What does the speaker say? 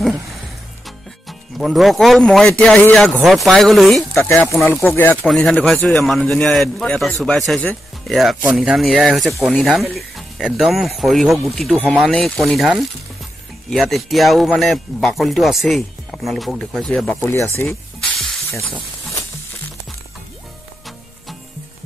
বন্ধুসকল, মই এতিয়া আহি ইয়াৰ ঘৰ পাই গ'লোহি। তাকে আপোনালোকক এয়া কণী ধান দেখুৱাইছোঁ। এয়া মানুহজনীয়ে এটা চুবাই চাইছে। এয়া কণী ধান, এয়াই হৈছে কণী ধান। একদম সৰিয়হ গুটিটো সমানেই কণী ধান। ইয়াত এতিয়াও মানে বাকলিটো আছেই, আপোনালোকক দেখুৱাইছোঁ, এয়া বাকলি আছেই। এয়া চাওক।